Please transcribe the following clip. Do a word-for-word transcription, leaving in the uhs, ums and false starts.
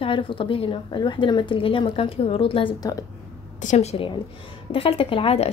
تعرفوا طبيعي الواحدة لما تلقى لها مكان فيه عروض لازم تشمشر يعني. دخلت كالعادة.